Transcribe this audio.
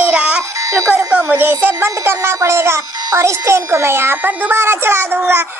नहीं रहा है। रुको रुको, मुझे इसे बंद करना पड़ेगा और इस ट्रेन को मैं यहाँ पर दोबारा चला दूंगा।